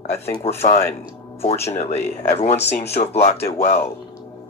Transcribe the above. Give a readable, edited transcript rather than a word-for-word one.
I think we're fine. Fortunately, everyone seems to have blocked it well.